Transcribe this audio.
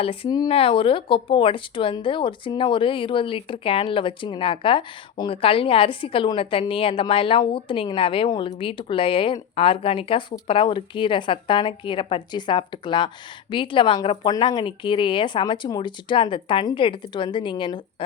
அதில் சின்ன ஒரு கொப்பை உடச்சிட்டு வந்து ஒரு சின்ன ஒரு 20 லிட்டர் கேனில் வச்சிங்கனாக்கா உங்கள் கழனி அரிசி கழுவுன தண்ணி அந்த மாதிரிலாம் ஊற்றுனீங்கனாவே உங்களுக்கு வீட்டுக்குள்ளேயே ஆர்கானிக்காக சூப்பராக ஒரு கீரை, சத்தான கீரை பறித்து சாப்பிட்டுக்கலாம். வீட்டில் வாங்குகிற பொன்னாங்கண்ணி கீரையை சமைச்சு முடிச்சுட்டு அந்த தண்டு எடுத்துகிட்டு வந்து நீங்கள்